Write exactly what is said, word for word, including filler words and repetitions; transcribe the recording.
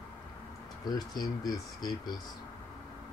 The first team, The Escapists.